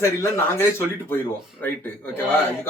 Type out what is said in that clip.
சரியில்லை, நாங்களே சொல்லிட்டு போயிருவோம். ரைட்டு, ஓகேவா?